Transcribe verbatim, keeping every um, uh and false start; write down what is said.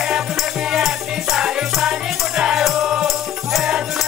गया तूने भी ऐसी सारी पानी फुटाए हो। गया तूने।